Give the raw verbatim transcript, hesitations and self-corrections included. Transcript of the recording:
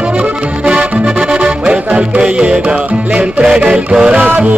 Pues al que llega le entrega el corazón.